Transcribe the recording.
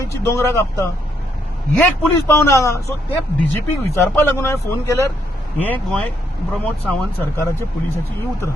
दोंगरां कापता, एक पुलीस पावना हांगा. सो ते डीजीपीक विचारपा लागून हांवें फोन केल्यार हे गोंय प्रमोद सावंत सरकाराचे पुलिसाची ही उतरां.